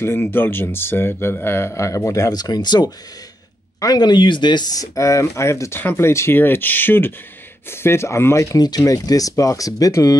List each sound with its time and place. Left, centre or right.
0.0 s speech: left
3.8 s speech: left
4.9 s speech: left
8.5 s speech: left